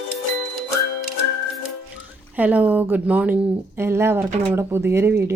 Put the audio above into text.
Hello, good morning. എല്ലാവർക്കും നമ്മുടെ പുതിയൊരു വീഡിയോ.